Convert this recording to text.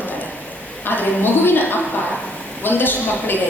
ಆದರೆ ಮಗುವಿನ ಅಪ್ಪ ಒಂದಷ್ಟು ಮಕ್ಕಳಿಗೆ.